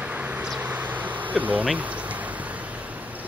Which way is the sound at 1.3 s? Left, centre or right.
Right.